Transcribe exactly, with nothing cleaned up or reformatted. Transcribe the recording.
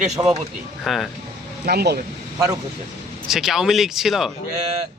সভাপতি। হ্যাঁ। নাম বলেন। ফারুক হোসেন। সে কি আওয়ামী লীগ ছিল? সে।